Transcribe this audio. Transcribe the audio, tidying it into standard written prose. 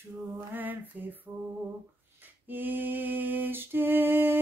True and faithful each day.